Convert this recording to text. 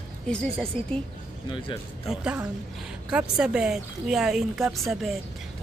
Is this a city? No, it's a town. A town. Kapsabet. We are in Kapsabet.